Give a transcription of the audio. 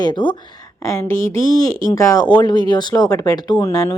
లేదు. అండ్ ఇది ఇంకా ఓల్డ్ వీడియోస్లో ఒకటి పెడుతూ ఉన్నాను.